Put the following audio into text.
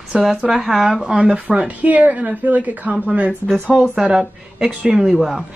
So that's what I have on the front here, and I feel like it complements this whole setup extremely well.